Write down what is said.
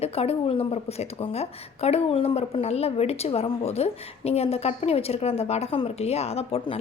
கடுகு உளுந்தம்பருப்பு சேர்த்துக்கோங்க. கடுகு உளுந்தம்பருப்பு நல்லா வெடித்து வரும்போது நீங்கள் அந்த கட் பண்ணி வச்சுருக்கிற அந்த வடகம் இருக்கு இல்லையா, அதை போட்டு நல்லா.